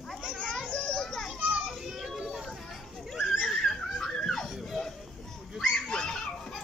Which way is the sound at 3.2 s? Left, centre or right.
Centre.